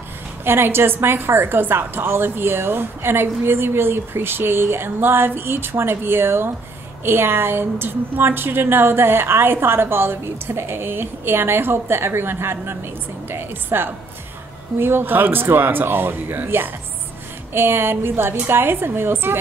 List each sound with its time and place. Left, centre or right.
0.5 s a woman's voice: right